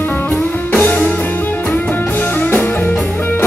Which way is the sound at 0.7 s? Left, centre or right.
Left.